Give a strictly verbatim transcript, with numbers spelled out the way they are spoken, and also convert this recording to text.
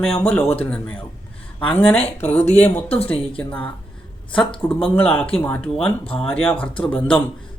നന്മയാകുമ്പോൾ ലോകത്തിന് നന്മയാവും. അങ്ങനെ പ്രകൃതിയെ മൊത്തം സ്നേഹിക്കുന്ന സത് കുടുംബങ്ങളാക്കി മാറ്റുവാൻ ഭാര്യ ഭർത്തൃബന്ധം.